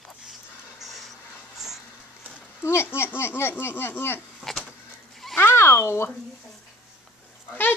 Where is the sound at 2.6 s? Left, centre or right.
Left.